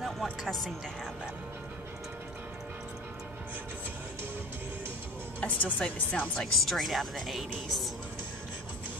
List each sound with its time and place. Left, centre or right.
0.0 s speech: centre
5.4 s speech: left
6.4 s a woman's voice: centre